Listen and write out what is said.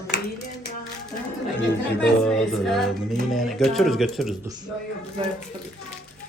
İyi ki doğdun Milena. Götürürüz götürürüz, dur.